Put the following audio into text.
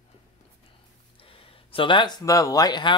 So that's the Lighthouse.